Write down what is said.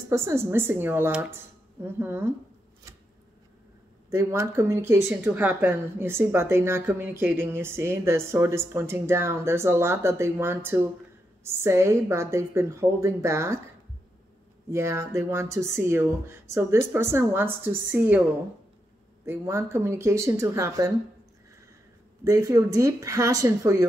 This person is missing you a lot. They want communication to happen, you see, but they're not communicating, you see. The sword is pointing down. There's a lot that they want to say, but they've been holding back. Yeah, they want to see you. So this person wants to see you. They want communication to happen. They feel deep passion for you.